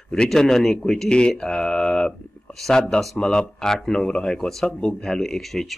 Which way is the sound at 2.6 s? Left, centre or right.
Centre.